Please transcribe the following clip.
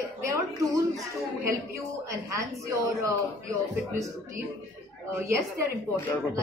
They are tools to help you enhance your fitness routine. Yes, they are important.